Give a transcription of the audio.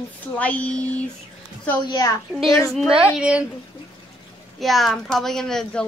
Slice. So yeah, there's Brayden. Yeah, I'm probably gonna delete.